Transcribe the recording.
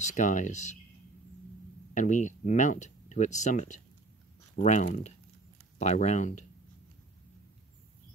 Skies, and we mount to its summit, round by round.